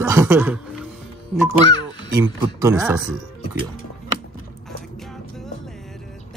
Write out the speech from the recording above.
で、これをインプットに挿す。いくよ。